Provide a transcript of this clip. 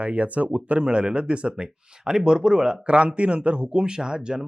याचं उत्तर मिळालेलं दिसत नाही. आणि भरपूर वेळा क्रांतीनंतर हुकुमशहा जन्म.